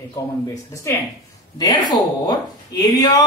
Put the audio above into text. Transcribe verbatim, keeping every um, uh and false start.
A common base. Understand? Therefore, area.